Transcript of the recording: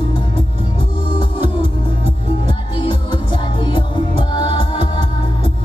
Radio Jati Yongpa.